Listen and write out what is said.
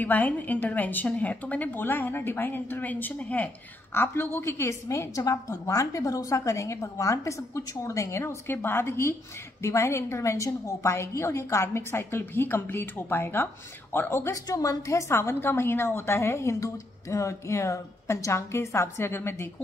Divine intervention है, तो मैंने बोला है ना डिवाइन इंटरवेंशन है। आप लोगों के केस में जब आप भगवान पे भरोसा करेंगे, भगवान पे सब कुछ छोड़ देंगे ना, उसके बाद ही डिवाइन इंटरवेंशन हो पाएगी और ये कार्मिक साइकिल भी कंप्लीट हो पाएगा। और अगस्त जो मंथ है, सावन का महीना होता है हिंदू पंचांग के हिसाब से अगर मैं देखूं।